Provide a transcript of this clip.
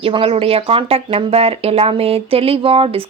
இவங்களுடைய contact number எல்லாமே தெளிவாக.